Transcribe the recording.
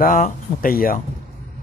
نقية.